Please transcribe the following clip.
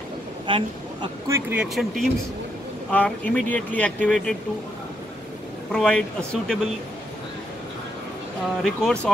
And a quick reaction teams are immediately activated to provide a suitable recourse.